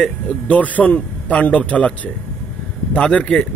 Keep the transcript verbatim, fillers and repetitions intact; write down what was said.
ধর্ষণ তাণ্ডব চালাচ্ছে তাদেরকে।